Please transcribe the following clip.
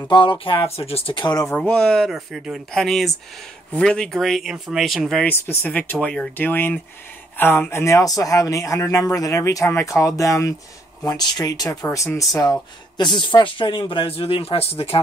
Bottle caps or just to coat over wood, or if you're doing pennies. Really great information, very specific to what you're doing. And they also have an 800 number that every time I called them, went straight to a person. So this is frustrating, but I was really impressed with the company.